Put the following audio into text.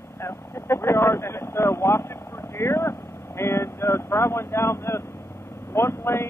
Oh. We are just watching for deer and traveling down this one lane.